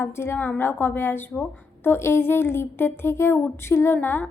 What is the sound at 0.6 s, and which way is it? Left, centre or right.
A woman's voice, left.